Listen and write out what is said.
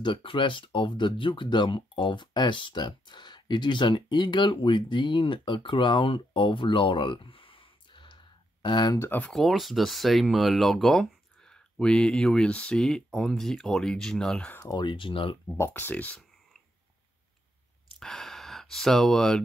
The crest of the Dukedom of Este. It is an eagle within a crown of laurel. And of course, the same logo you will see on the original boxes. So